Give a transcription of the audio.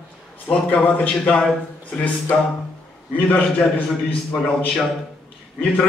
Сладковато читает с листа, ни дождя без убийства галчат, ни.